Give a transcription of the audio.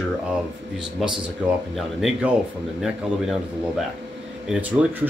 Of these muscles that go up and down, and they go from the neck all the way down to the low back. And it's really crucial.